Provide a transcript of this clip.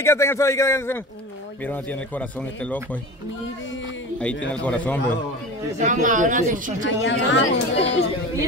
Quédate en el suelo, quédate en el suelo. Mira dónde tiene el corazón este loco. Ahí tiene el corazón, ve.